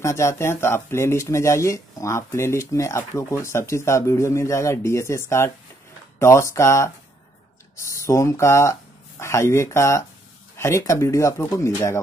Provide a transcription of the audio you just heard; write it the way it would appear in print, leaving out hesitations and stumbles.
देखना चाहते हैं तो आप प्ले लिस्ट में जाइए, वहाँ प्ले लिस्ट में आप लोग को सब चीज़ का वीडियो मिल जाएगा। डीएसएस का, टॉस का, सोम का, हाईवे का, हर एक का वीडियो आप लोग को मिल जाएगा।